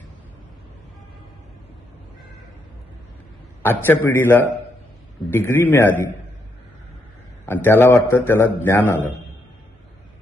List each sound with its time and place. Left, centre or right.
3.6 s a man's voice: centre
7.4 s a man's voice: centre